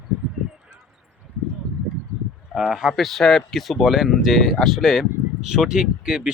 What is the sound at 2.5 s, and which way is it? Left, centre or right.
Speech, centre.